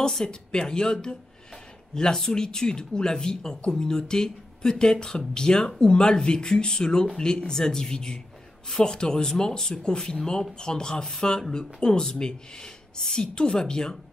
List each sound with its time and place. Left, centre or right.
0.0 s speech: centre